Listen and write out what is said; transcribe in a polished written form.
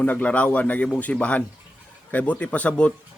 Naglarawan ng imong simbahan. Kay buti pasabot.